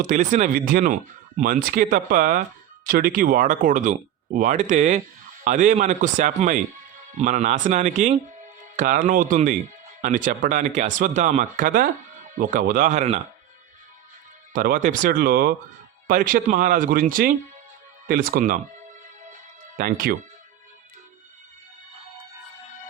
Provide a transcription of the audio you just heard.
తెలిసిన విద్యను మంచికే తప్ప చెడుకి వాడకూడదు. వాడితే అదే మనకు శాపమై మన నాశనానికి కారణమవుతుంది అని చెప్పడానికి అశ్వత్థామ కథ ఒక ఉదాహరణ. తర్వాత ఎపిసోడ్లో పరీక్షిత్ మహారాజు గురించి తెలుసుకుందాం. Thank you.